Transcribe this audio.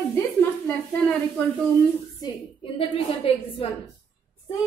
This must less than or equal to C. In that we can take this one. C.